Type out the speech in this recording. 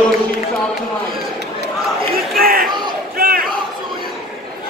Those sheets out tonight.